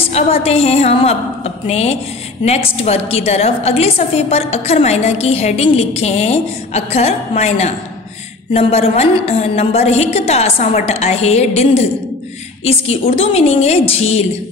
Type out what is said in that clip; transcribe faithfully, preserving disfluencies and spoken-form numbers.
अब आते हैं हम अब अपने नेक्स्ट वर्क की तरफ। अगले सफ़े पर अखर मायना की हेडिंग लिखें। अखर मायना number one, number हिकु त असां वटि आहे डिंध, इसकी उर्दू मीनिंग है झील।